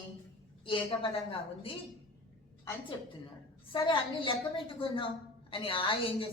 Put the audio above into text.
ఏకపదంగా ఉంది అని చెప్తున్నాడు. సరే, అన్ని లెక్క పెట్టుకుందాం అని ఏం చేస్తాడు?